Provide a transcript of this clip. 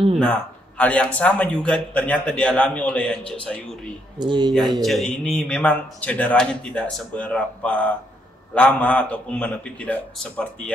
Nah, hal yang sama juga ternyata dialami oleh Yance Sayuri. Yance ini memang cederanya tidak seberapa lama ataupun menepi tidak seperti